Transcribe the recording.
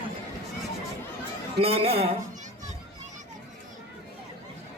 नाना।